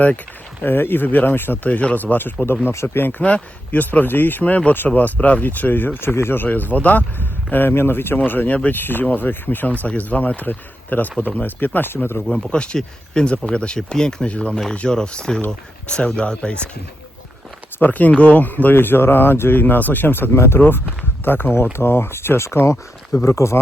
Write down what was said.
I wybieramy się na to jezioro zobaczyć, podobno przepiękne. Już sprawdziliśmy, bo trzeba sprawdzić, czy w jeziorze jest woda. Mianowicie może nie być, w zimowych miesiącach jest 2 metry, teraz podobno jest 15 metrów głębokości, więc zapowiada się piękne zielone jezioro w stylu pseudoalpejskim. Z parkingu do jeziora dzieli nas 800 metrów, taką oto ścieżką wybrukowaną.